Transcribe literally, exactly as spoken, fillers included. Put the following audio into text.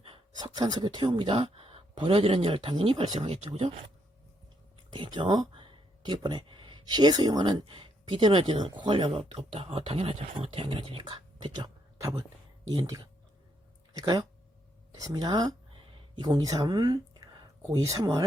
석탄석유 태웁니다. 버려지는 열 당연히 발생하겠죠. 그죠? 되겠죠? 디귿번에 C에서 이용하는 빛에너지는 고관련 없다. 어, 당연하죠. 어, 태양에너지니까. 됐죠? 답은 니은 디귿. 될까요? 됐습니다. 이공이삼 고이 삼월.